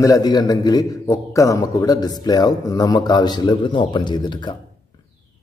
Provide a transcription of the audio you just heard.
ഒന്നിലധികം ഉണ്ടെങ്കിൽ ഒക്കെ നമുക്കിവിടെ ഡിസ്പ്ലേ ആവും. നമുക്ക് ആവശ്യമുള്ള ഇവിടുന്ന് ഓപ്പൺ ചെയ്തെടുക്കാം.